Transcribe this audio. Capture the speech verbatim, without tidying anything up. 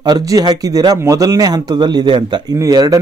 ಅರ್ಜಿ ಹಾಕಿದ್ದೀರಾ, ಮೊದಲನೇ ಹಂತದಲ್ಲಿ ಇದೆ ಅಂತ. ಇನ್ನು ಎರಡನೇ.